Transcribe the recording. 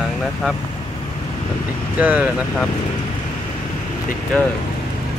นะครับ สติ๊กเกอร์นะครับ สติ๊กเกอร์